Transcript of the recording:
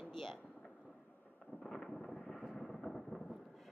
点。